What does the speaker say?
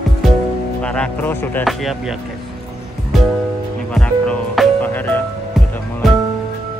Para kru sudah siap ya guys. Ini para kru EVA Air ya, sudah mulai.